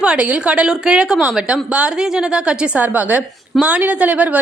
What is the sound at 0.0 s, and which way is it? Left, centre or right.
A woman's voice, right.